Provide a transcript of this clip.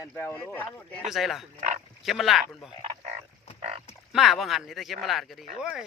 อยู่ไสล่ะ เขมราฐพุ่นบ่ มาว่างหันนี่แต่เขมราฐก็ดี โอ้ย